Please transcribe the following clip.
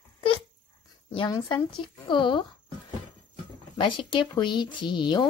끝! 영상 찍고 맛있게 보이지요?